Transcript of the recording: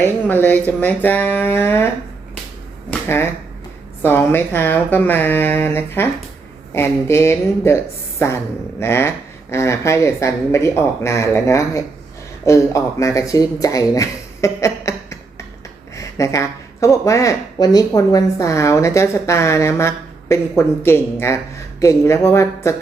งมาเลยจะไหมจ้า นะคะ สองไม้เท้าก็มานะคะ and then the sun นะไพ่ the sun นี้ไม่ได้ออกนานแล้วนะ เออออกมาก็ชื่นใจนะ นะคะเขาบอกว่าวันนี้คนวันเสาร์นะเจ้าชะตานะมักเป็นคนเก่งค่ะเก่งอยู่แล้วเพราะว่า